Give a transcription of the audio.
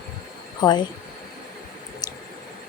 হয়।